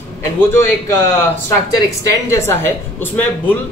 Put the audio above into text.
And वो जो एक स्ट्रक्चर एक्सटेंड जैसा है उसमें बुल।